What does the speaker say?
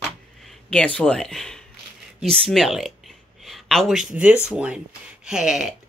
Guess what? You smell it. I wish this one had.